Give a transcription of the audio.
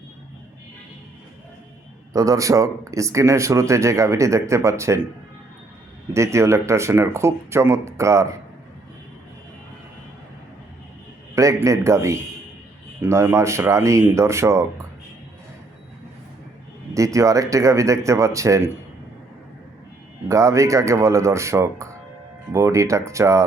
তো দর্শক, স্ক্রিনের শুরুতে যে গাভীটি দেখতে পাচ্ছেন, দ্বিতীয় ল্যাকটেশনের খুব চমৎকার প্রেগনেন্ট গাভী, 9 মাস রানিং। দর্শক, দ্বিতীয় আরেকটি গাভী দেখতে পাচ্ছেন। গাভী কাকে বলে দর্শক, বডি টাকচার।